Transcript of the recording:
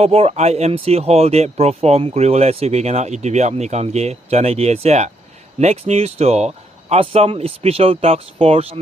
Dimapur IMC Hall te perform kuribole ase koi kena etu bi apni khan ke janai di ase. Next news to Assam Special Task Force.